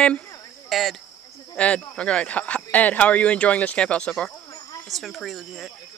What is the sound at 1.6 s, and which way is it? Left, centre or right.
Speech, centre.